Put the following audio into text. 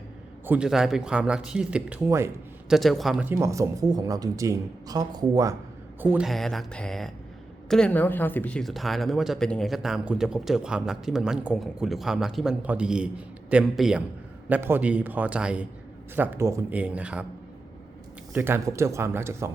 คุณจะกลายเป็นความรักที่10ถ้วย จะเจอความรักที่เหมาะสมคู่ของเราจริง ๆ ครอบครัว คู่แท้รักแท้ ก็เลยนะว่าชาวราศีพิจิกสุดท้ายแล้วไม่ว่าจะเป็นยังไงก็ตามคุณจะพบเจอความรักที่มันมั่นคงของคุณหรือความรักที่มันพอดี เต็มเปี่ยม และพอดีพอใจสำหรับตัวคุณเองนะครับ โดยการพบเจอความรักจากสอง